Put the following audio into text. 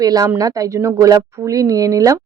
পেলাম না, তাই জন্য গোলাপ ফুলই নিয়ে নিলাম।